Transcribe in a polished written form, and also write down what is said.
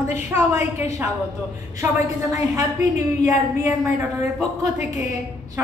তোমাদের সবাইকে স্বাগত। সবাইকে জানাই happy new year me and my ডটারের পক্ষ থেকে।